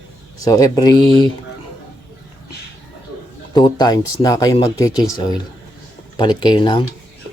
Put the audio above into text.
So every 2 times na kayo mag-change oil, palit kayo ng